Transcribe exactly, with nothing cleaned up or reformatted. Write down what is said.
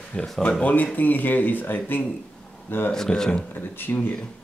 Yes, but only thing here is I think the at the, at the chin here.